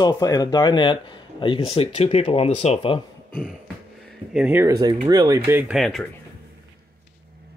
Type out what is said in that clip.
Sofa and a dinette. You can sleep two people on the sofa. And here is a really big pantry.